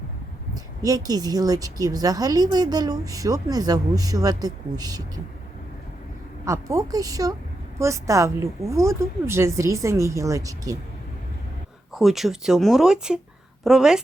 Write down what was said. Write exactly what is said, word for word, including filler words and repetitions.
Якісь гілочки взагалі видалю, щоб не загущувати кущики. А поки що поставлю у воду вже зрізані гілочки. Хочу в цьому році провести